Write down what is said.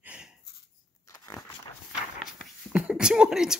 20.